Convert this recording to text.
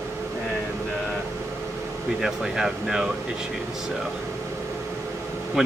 And we definitely have no issues. So.